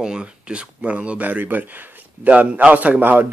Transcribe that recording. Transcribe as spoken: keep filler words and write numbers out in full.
Phone just went on low battery, but um, I was talking about how.